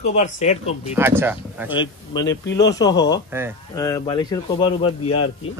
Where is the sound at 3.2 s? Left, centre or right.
Centre.